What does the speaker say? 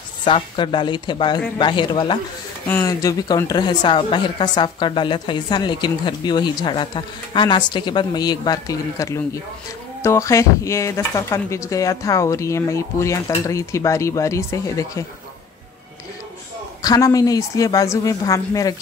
साफ़ कर डाले थे, बाहर वाला जो भी काउंटर है बाहर का साफ़ कर डाला था इज़हान, लेकिन घर भी वही झाड़ा था। हाँ, नाश्ते के बाद मैं एक बार क्लीन कर लूँगी। तो खैर ये दस्तरखान बिछ गया था और ये मैं पूरियाँ तल रही थी बारी बारी से। है देखें, खाना मैंने इसलिए बाजू में भाप में रखी।